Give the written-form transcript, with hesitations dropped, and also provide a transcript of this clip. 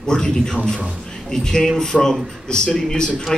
Where did he come from? He came from the City Music High